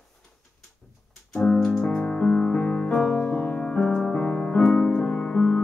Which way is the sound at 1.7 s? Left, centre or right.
Centre.